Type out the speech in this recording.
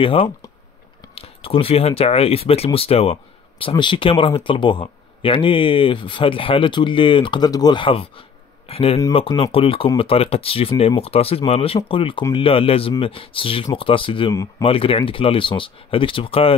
تكون فيها نتاع إثبات المستوى، بصح ماشي كامل راهم يطلبوها. يعني في هذه الحالة تولي نقدر تقول حظ. حنا لما كنا نقول لكم طريقه التسجيل في النائب مقتصد، ما راناش نقول لكم لا لازم تسجل في مقتصد malgré عندك la licence، هذيك تبقى.